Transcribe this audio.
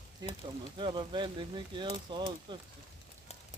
Tittar man ser det väldigt mycket ljusare ut också.